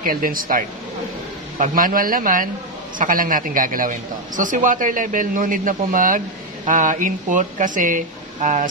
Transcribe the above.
Then start. Pag manual naman, saka lang natin gagalawin to. So si water level, no need na po mag input kasi.